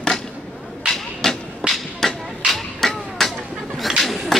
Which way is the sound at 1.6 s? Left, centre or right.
Right.